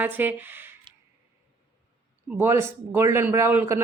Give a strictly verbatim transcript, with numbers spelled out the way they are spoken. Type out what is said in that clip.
છે. Balls golden brown.